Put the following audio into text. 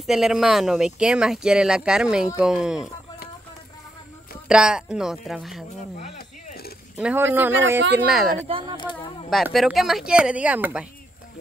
El hermano, ve, ¿qué más quiere la Carmen con... No, trabajador. Mejor no voy a decir nada. Va, pero ¿qué más quiere, digamos, va?